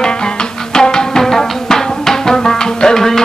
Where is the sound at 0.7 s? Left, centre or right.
Left.